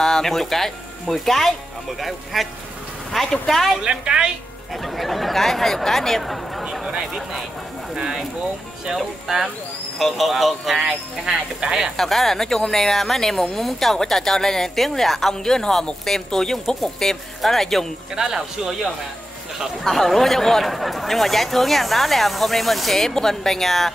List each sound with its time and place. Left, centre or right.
0.0 s speech: centre
3.8 s a woman's voice: right
4.8 s speech: centre
7.9 s speech: centre
12.0 s speech: centre
16.6 s speech: centre
18.1 s speech: centre
19.8 s speech: centre